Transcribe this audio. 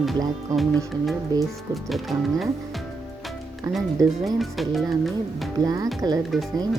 Black காம்பினேஷனில் base கொடுத்துருக்காங்க. ஆனால் டிசைன்ஸ் எல்லாமே Black colour design.